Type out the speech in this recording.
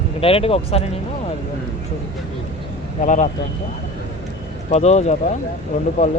డైరెక్ట్గా ఒకసారి నేను చూడు ఎలా రాస్తావు అంటే 10వ జత 2 పళ్ళు.